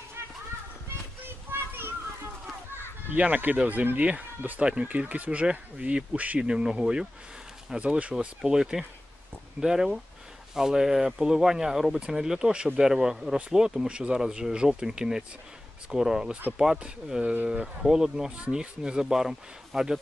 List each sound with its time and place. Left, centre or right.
1.5 s children playing: right
3.1 s speech: right
6.4 s speech: centre
17.2 s speech: right
17.5 s speech: centre